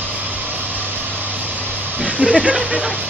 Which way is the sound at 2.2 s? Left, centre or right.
Right.